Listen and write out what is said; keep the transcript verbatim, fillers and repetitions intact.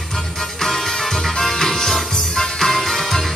(no speech)